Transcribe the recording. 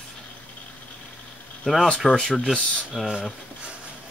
The mouse cursor just